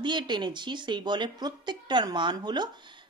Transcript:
দিয়ে টেনেছি সেই বলের প্রত্যেকটার মান হলো।